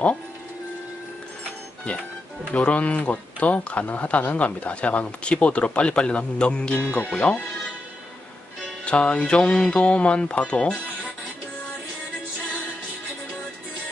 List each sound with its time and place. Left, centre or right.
2.5 s speech: left
8.8 s speech: centre